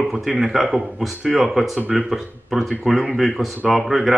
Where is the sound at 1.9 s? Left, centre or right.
Centre.